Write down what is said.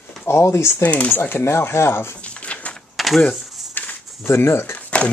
All these things I can now have with the Nook.